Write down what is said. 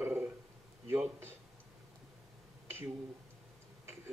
R, J, Q,